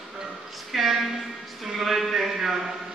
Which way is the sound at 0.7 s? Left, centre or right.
Centre.